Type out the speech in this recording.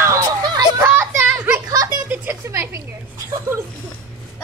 I caught that! I caught that with the tips of my fingers.